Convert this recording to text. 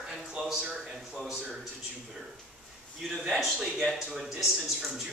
And closer and closer to Jupiter. You'd eventually get to a distance from Jupiter.